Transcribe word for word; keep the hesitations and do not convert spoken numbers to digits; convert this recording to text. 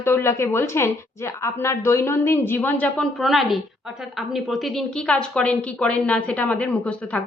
বলছেন যে আপনার দৈনন্দিন জীবনযাপন প্রণালী, অর্থাৎ আপনি প্রতিদিন কি কাজ করেন, কি করেন না, সেটা আমাদের মুখস্থ থাকতে।